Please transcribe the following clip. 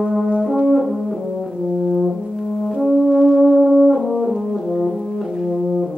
(no speech)